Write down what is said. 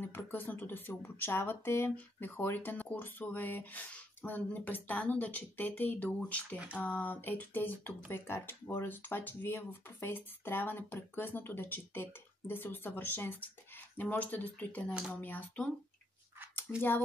Непрекъснато да се обучавате, да ходите на курсове, непрестанно да четете и да учите. Ето тези тук две карти говоря за това, че вие в професията си трябва непрекъснато да четете, да се усъвършенствате. Не можете да стоите на едно място. Дявол.